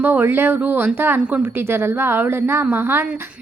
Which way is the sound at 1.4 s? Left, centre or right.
Right.